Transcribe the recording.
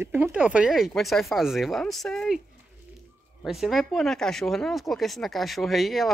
E perguntei, ela falei, e aí, como é que você vai fazer? Eu falei, ah, não sei. Mas você vai pôr na cachorra? Não, eu coloquei isso na cachorra aí, ela.